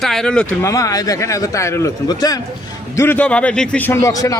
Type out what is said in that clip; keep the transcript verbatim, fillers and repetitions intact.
টায়ারও নতুন মামা, এই দেখেন, এত টায়ারও নতুন, বুঝছেন? দ্রুতভাবে ডিসক্রিপশন বক্সে।